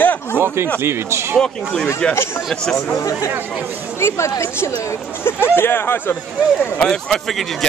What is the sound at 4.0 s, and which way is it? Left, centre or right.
Speech, left.